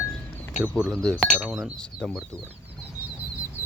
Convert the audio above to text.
திருப்பூர்லேருந்து சரவணன், சித்த மருத்துவர்.